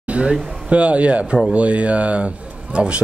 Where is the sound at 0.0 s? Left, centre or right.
Right.